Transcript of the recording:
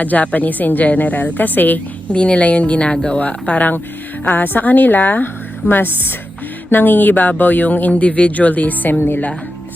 Japanese in general kasi hindi nila yun ginagawa. Parang sa kanila, mas nangingibabaw yung individualism nila.